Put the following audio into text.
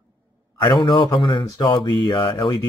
I don't know if I'm going to install the LED